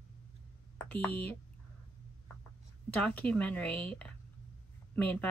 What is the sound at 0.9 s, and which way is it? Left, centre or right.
Speech, centre.